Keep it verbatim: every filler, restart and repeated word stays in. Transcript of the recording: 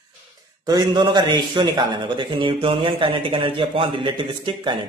तो इन दोनों का रेशियो निकालना है मेरे को। देखिए Newtonian kinetic energy upon relativistic kinetic.